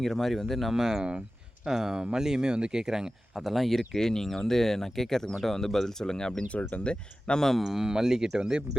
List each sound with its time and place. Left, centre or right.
0.0 s speech: centre
0.7 s speech: centre
3.3 s speech: centre
6.5 s speech: left
6.8 s speech: left
7.6 s speech: centre